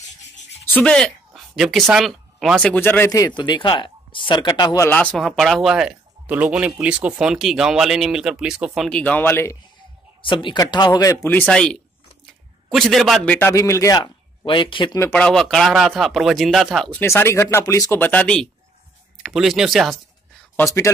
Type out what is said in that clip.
सुबह जब किसान वहां से गुजर रहे थे तो देखा सर कटा हुआ लाश वहां पड़ा हुआ है। तो लोगों ने पुलिस को फोन की, गांव वाले ने मिलकर पुलिस को फोन की, गांव वाले सब इकट्ठा हो गए, पुलिस आई। कुछ देर बाद बेटा भी मिल गया। वह एक खेत में पड़ा हुआ कड़ा रहा था, पर वह जिंदा था। उसने सारी घटना पुलिस को बता दी। पुलिस ने उसे हॉस्पिटल।